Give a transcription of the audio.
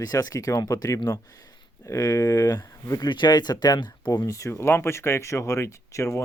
Скільки вам потрібно. Виключається тен повністю. Лампочка, якщо горить червона.